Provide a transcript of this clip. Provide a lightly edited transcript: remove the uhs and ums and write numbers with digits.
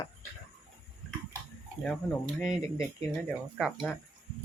เดี๋ยวขนมให้เด็กๆกินแล้วเดี๋ยวกลับละ